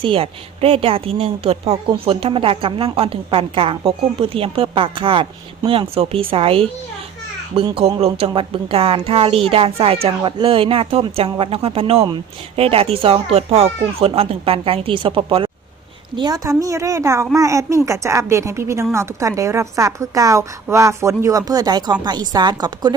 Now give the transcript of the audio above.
เซียส เรดาร์ที่ 1 ตรวจพ้อกลุ่มฝนธรรมดากำลังอ่อนถึงปานกลาง ปกคลุมพื้นที่อำเภอปากคาด เมืองโซ่พิสัย บึงโขงหลง จังหวัดบึงกาฬ ท่าลี่ ด่านซ้าย จังหวัดเลย นาท่ม จังหวัดนครพนม เรดาร์ที่ 2 ตรวจพ้อกลุ่มฝนอ่อนถึงปานกลางอยู่ที่ สปป. เดี๋ยวถ้ามีเรดาร์ออกมา แอดมินก็จะอัปเดตให้พี่ๆ น้องๆ ทุกท่านได้รับทราบคือเก่าว่าฝนอยู่อำเภอใดของภาคอีสาน ขอบคุณ